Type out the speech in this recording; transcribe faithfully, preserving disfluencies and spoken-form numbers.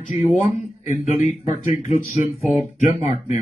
One in the lead, Martin Knudsen for Denmark.